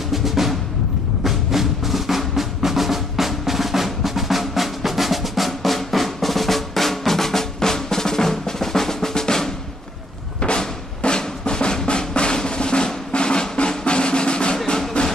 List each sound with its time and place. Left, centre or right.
0.1 s music: centre
1.2 s drum: centre
11.0 s drum: left
15.0 s music: left